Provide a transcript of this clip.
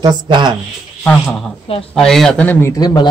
ටස් ගහන්න. හා හා හා. ආ ඒ අතන මීටරෙන්.